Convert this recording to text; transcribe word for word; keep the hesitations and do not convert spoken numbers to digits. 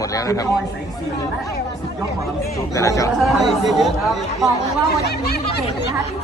หมดแล้วนะครับ คุณออยแสงสีและสุดยอดหมอลำ แต่ละช่อง บอกเลยว่าวันนี้เด็กนะคะที่